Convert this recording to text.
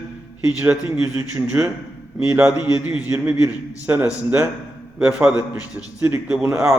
Hicretin 103. Miladi 721 senesinde vefat etmiştir. Zirikli bunu.